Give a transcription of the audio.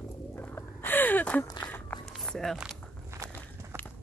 So.